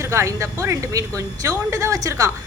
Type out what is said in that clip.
இந்தப்போ 2 மீன் கொஞ்சோண்டு தான் வச்சுருக்கான்.